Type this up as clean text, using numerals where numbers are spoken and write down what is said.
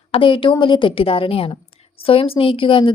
അത് ഏറ്റവും വലിയ തെറ്റിദ്ധാരണയാണ്. സ്വയം സ്നേഹിക്കുക എന്നത്.